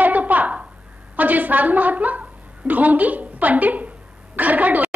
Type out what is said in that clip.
तो पाप, और जो साधु महात्मा, ढोंगी, पंडित घर घर।